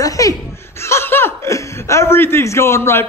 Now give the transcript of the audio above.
Hey, everything's going right.